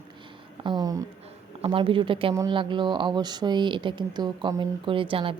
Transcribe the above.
আমার ভিডিওটা কেমন লাগলো অবশ্যই এটা কিন্তু কমেন্ট করে জানাবেন।